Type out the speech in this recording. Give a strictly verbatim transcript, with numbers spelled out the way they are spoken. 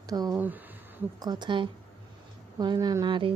তো কথায় বলে না, নারী।